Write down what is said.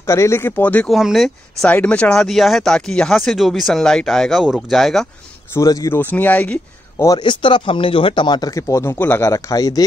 करेले के पौधे को हमने साइड में चढ़ा दिया है ताकि यहाँ से जो भी सनलाइट आएगा वो रुक जाएगा, सूरज की रोशनी आएगी। और इस तरफ हमने जो है टमाटर के पौधों को लगा रखा है। ये देख।